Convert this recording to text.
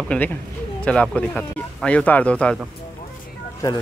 आपने देखा? चलो आपको दिखाता हूँ। आइए, उतार दो, उतार दो, चलो।